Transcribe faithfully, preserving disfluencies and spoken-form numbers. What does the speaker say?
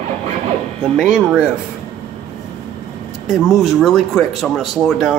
The main riff, it moves really quick, so I'm gonna slow it down.